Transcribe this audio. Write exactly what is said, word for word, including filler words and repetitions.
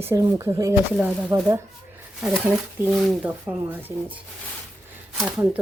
মুখে হয়ে গেছিলো আদা ফাদা। আর এখানে তিন দফা মাছ এনেছি। এখন তো।